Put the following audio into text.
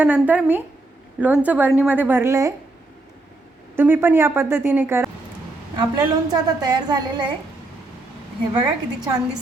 नंतर मी लोणचं बरणीमध्ये भरलं आहे. तुम्ही पण या पद्धतीने करा. आपलं लोणचं आता तयार झालेलं आहे. हे बघा किती छान दिसतं.